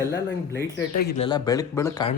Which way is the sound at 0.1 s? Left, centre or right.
Centre.